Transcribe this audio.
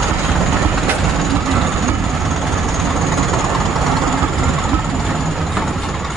(no speech)